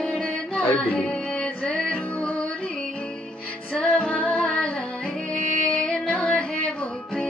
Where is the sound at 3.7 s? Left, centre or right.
Left.